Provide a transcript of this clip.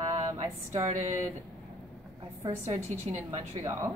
I first started teaching in Montreal.